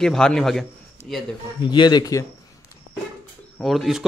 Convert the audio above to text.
ये बाहर नहीं भागे। ये देखो, ये देखिए। और इसको।